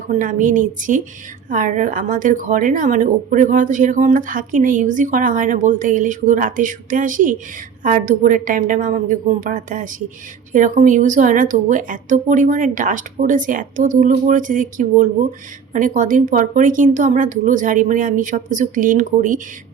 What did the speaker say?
এখন নামিয়ে নিচ্ছি। আর আমাদের ঘরে না, মানে ওপরে ঘরে তো সেরকম আমরা থাকি না, ইউজই করা হয় না বলতে গেলে। শুধু রাতে শুতে আসি আর দুপুরের টাইমটা মামামকে ঘুম পাড়াতে আসি, সেরকম ইউজ হয় না। তবুও এত পরিমাণে ডাস্ট পড়েছে, এত ধুলো পড়েছে যে কী বলবো। মানে কদিন পর পরই কিন্তু আমরা ধুলো ঝাড়ি, মানে আমি সব কিছু ক্লিন করি।